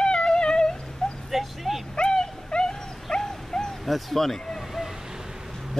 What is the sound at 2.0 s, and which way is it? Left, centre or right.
Dog, left.